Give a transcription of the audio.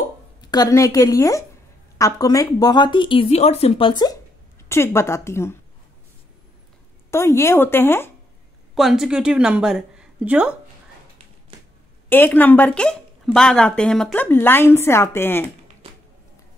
करने के लिए आपको मैं एक बहुत ही इजी और सिंपल सी ट्रिक बताती हूँ। तो ये होते हैं कॉन्सेक्यूटिव नंबर जो एक नंबर के बाद आते हैं, मतलब लाइन से आते हैं।